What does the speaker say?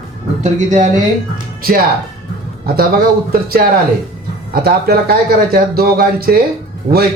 उत्तर किती आले? 4. आता बघा, उत्तर 4 आले. आता आपल्याला काय करायचे आहे? दोघांचे वय.